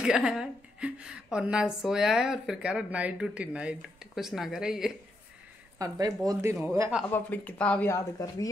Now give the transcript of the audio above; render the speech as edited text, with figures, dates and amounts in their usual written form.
गया है और ना सोया है, और फिर कह रहा night duty night duty, कुछ ना करे ये। और भाई बहुत दिन हो गया, अब अपनी किताब याद कर रही है।